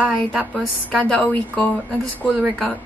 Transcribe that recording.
Tapos, kada uwi ko, nag-school workout.